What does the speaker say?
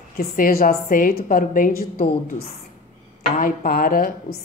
Que seja aceito para o bem de todos, tá? E para os